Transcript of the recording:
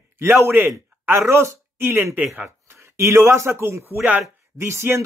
Laurel, arroz y lentejas. Y lo vas a conjurar diciendo.